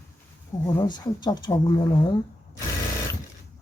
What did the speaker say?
그거를 살짝 접으면은.